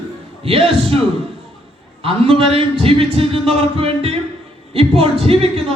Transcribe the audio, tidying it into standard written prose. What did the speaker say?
യേശു അന്നുവരെയും ജീവിച്ചിരുന്നവർക്ക് വേണ്ടിയും ഇപ്പോൾ ജീവിക്കുന്ന.